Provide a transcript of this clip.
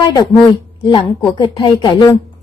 Vai độc mùi, lặng của kịch hay cải lương.